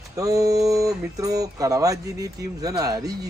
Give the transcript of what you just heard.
તો મિત્રો, કડવાજીની ટીમ છે ને હારી ગઈ.